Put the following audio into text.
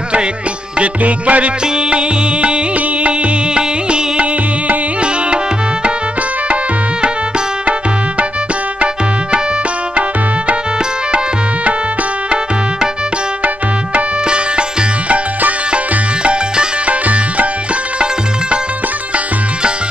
تيڪون جي تون پرچين۔